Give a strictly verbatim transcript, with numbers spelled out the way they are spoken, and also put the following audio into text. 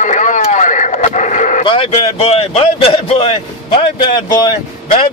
Bye, bad boy. Bye, bad boy. Bye, bad boy. Bad.